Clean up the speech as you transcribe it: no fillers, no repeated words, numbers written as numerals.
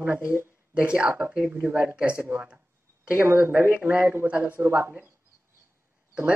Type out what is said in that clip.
होना चाहिए। देखिए आपका फिर वीडियो वायरल कैसे नहीं हुआ था, ठीक है। मतलब मैं भी एक नया यूट्यूबर था जब शुरुआत में, तो मैं।